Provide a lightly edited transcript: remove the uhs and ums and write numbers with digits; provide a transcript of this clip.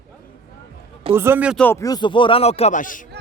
Uzun bir top Yusuf Orhan Okkabaş.